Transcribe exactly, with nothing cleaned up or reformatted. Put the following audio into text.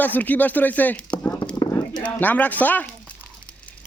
বাছুর কি বাছুর হয়েছে? নাম রাখছ?